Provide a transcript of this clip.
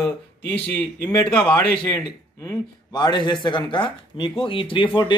తీసి ఇమ్మీడియట్గా వాడేసేయండి. వాడేసేస్తే కనుక మీకు ఈ 3-4 డేస్.